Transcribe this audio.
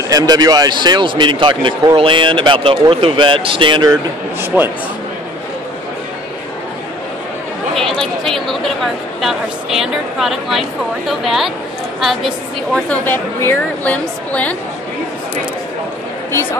MWI sales meeting talking to Coral Ann about the OrthoVet standard splints. Okay, I'd like to tell you a little bit about our standard product line for OrthoVet. This is the OrthoVet rear limb splint. These